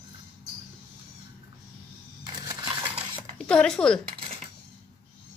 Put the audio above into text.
Itu harus full.